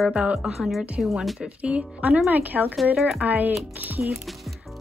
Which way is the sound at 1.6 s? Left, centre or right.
Right.